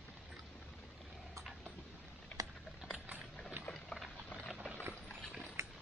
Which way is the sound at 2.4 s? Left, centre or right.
Right.